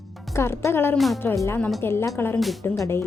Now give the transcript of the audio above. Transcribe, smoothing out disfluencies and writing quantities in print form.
കറുത്ത കളർ മാത്രമല്ല, നമുക്ക് എല്ലാ കളറും കിട്ടും കടയിൽ.